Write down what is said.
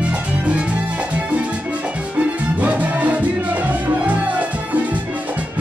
(no speech)